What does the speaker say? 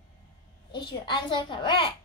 Is your answer correct?